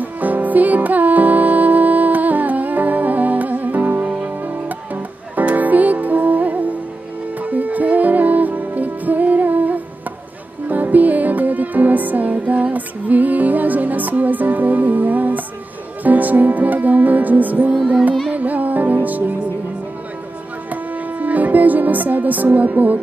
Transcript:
Fica, fica, e queira, e queira. Mapeei o dedo tuas sardas, viajei nas suas entrelinhas, que te entregam e desvendam o melhor em ti. Me perdi no céu da sua boca.